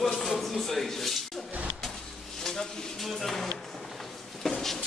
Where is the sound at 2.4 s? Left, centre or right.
Centre.